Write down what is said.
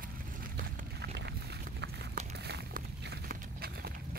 (no speech)